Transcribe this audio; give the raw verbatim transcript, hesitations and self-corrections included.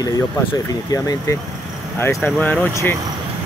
Le dio paso definitivamente a esta nueva noche.